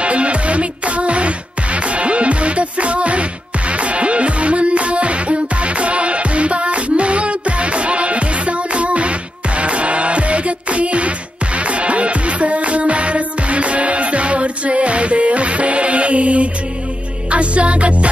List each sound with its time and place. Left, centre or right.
0.0 s music: right